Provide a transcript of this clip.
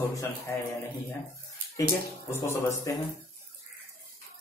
Solution है या नहीं है, ठीक है, उसको समझते हैं।